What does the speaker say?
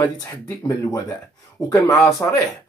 هذه تحدي من الوباء، وكان معها صريح.